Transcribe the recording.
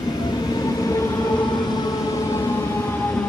(no speech)